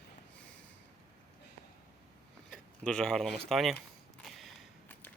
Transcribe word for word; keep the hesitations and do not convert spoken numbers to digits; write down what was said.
В дуже гарному стані.